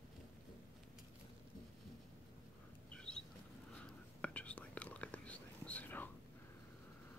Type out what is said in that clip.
Just, I just like to look at these things, you know.